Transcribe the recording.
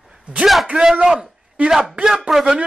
Dieu a créé l'homme. Il a bien prévenu.